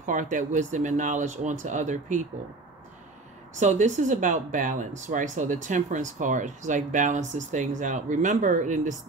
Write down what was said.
Impart that wisdom and knowledge onto other people. So this is about balance, right? So the Temperance card is like balances things out. Remember, in this